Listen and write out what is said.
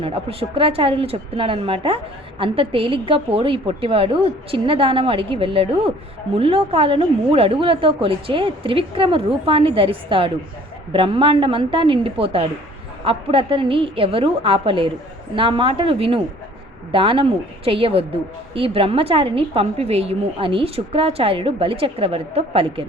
అప్పుడు శుక్రాచార్యులు చెప్తున్నాడు అనమాట, అంత తేలిగ్గా పోడు ఈ పొట్టివాడు, చిన్న దానం అడిగి వెళ్ళడు, ముల్లోకాలను 3 అడుగులతో కొలిచే త్రివిక్రమ రూపాన్ని ధరిస్తాడు, బ్రహ్మాండమంతా నిండిపోతాడు. అప్పుడు అతనిని ఎవరూ ఆపలేరు. నా మాటలు విను, దానము చెయ్యవద్దు, ఈ బ్రహ్మచారిని పంపివేయుము అని శుక్రాచార్యుడు బలిచక్రవర్తితో పలికెను.